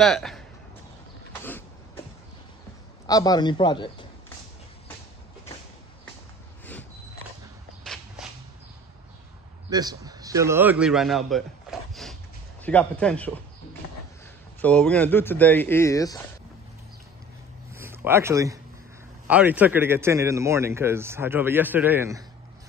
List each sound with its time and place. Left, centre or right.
0.0 s a man's voice: centre
1.3 s a sound: centre
3.1 s speech: centre
6.6 s a sound: centre
7.8 s walk: centre
9.7 s a man's voice: centre
11.9 s a sound: centre
12.6 s a man's voice: centre
14.6 s speech: centre
17.7 s a man's voice: centre